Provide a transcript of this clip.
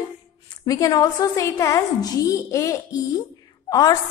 We can also say it as GAE or